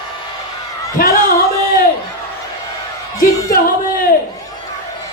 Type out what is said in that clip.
খেলা হবে, জিততে হবে।